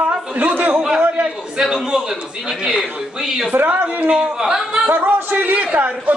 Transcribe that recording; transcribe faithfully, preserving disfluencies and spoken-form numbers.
Люди говорять. Все домовлено з Єнікеєвою. Ви її Правильно, хороший лікар.